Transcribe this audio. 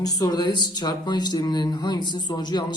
Üçüncü sorudayız. Çarpma işlemlerinin hangisinin sonucu yanlış?